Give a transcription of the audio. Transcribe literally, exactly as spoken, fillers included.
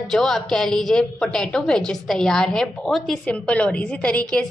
जो आप कह लीजिए पोटैटो वेजेस तैयार है, बहुत ही सिंपल और इजी तरीके से।